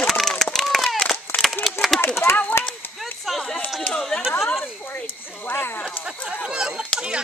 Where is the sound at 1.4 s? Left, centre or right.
Centre.